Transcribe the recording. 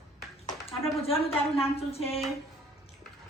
આપણે પૂછવાનું, તારું નામ શું છે?